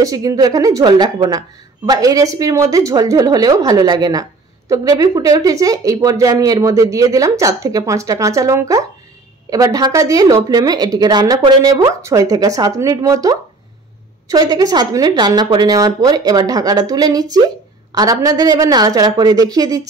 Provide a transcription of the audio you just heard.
বেশি কিন্তু এখানে ঝোল রাখবো না, বা এই রেসিপির মধ্যে ঝোল ঝোল হলেও ভালো লাগে না। তো গ্রেভি ফুটে উঠেছে। এই পর্যায়ে আমি এর মধ্যে দিয়ে দিলাম 4 থেকে 5টা কাঁচা লঙ্কা। এবার ঢাকা দিয়ে লো ফ্লেমে এটিকে রান্না করে নেব 6 থেকে 7 মিনিট মতো। 6 থেকে 7 মিনিট রান্না করে নেওয়ার পর এবার ঢাকাটা তুলে নিচ্ছি। আর আপনাদের এবার নাড়াচাড়া করে দেখিয়ে দিচ্ছি।